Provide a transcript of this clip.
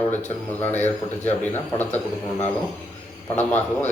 உளைச்சல் முதலான ஏற்பட்டுச்சு அப்படின்னா பணத்தை கொடுக்கணுன்னாலும் பணமாகவும்.